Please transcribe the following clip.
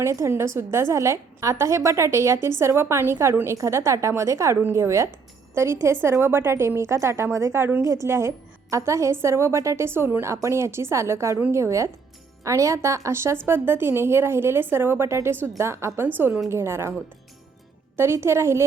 थंडसुद्धा झालाय. आता हे बटाटे यातील सर्व पाणी काढून एखाद्या ताटामध्ये काढून घेऊयात. तर इथे सर्व बटाटे मी एका ताटामध्ये काढून घेतले आहेत. आता हे सर्व बटाटे सोलून आपण याची सालं काढून घेऊयात. आणि आता अशाच पद्धतीने हे राहिलेले सर्व बटाटेसुद्धा आपण सोलून घेणार आहोत. तर इथे राहिले.